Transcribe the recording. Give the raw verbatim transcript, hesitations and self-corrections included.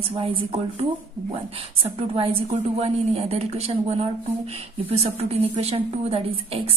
Y is equal to one. Substitute y is equal to one in either equation one or two. If you substitute in equation two, that is x.